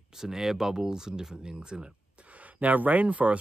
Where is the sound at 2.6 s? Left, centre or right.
Right.